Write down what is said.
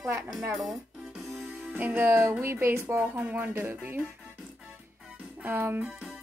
Platinum Medal in the Wii Baseball Home Run Derby.